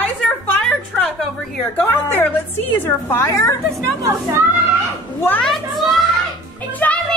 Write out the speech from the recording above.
Is there a fire truck over here? Go out there. Let's see. Is there a fire? The snowball down. What? It's driving.